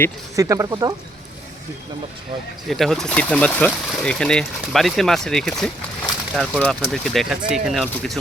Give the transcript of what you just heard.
Seat number কত? Seat number 6। এটা হচ্ছে সিট নাম্বার 6। এখানে বাড়িতে মাছ রেখেছে, তারপরও আপনাদেরকে দেখাচ্ছি। এখানে অল্প কিছু।